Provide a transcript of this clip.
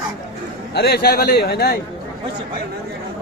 আরে সাহেব আলী হয় নাই।